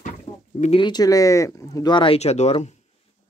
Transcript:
Bibilicele doar aici dorm.